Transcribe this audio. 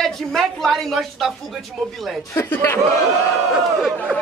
De McLaren, nós te dá fuga de mobilete.